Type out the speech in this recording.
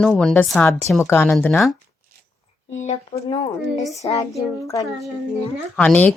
ఉండ సాధ్యము కానందున ఎల్లప్పుడూ ఉండ సాధ్యం కానందున అనేక.